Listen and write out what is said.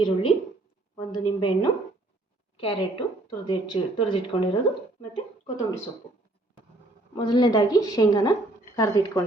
ಈರುಳ್ಳಿ, ಒಂದು ನಿಂಬೆಹಣ್ಣು, ಕ್ಯಾರೆಟು ತುರಿದಿಟ್ಕೊಂಡಿರೋದು ಮತ್ತು ಕೊತ್ತಂಬರಿ ಸೊಪ್ಪು. ಮೊದಲನೇದಾಗಿ ಶೇಂಗಾನ ಕರಿದಿಟ್ಕೊಂಡು.